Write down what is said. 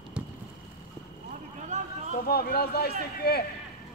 Mustafa biraz daha istekli.